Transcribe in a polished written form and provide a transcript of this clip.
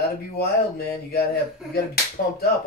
Gotta be wild, man. You gotta be pumped up.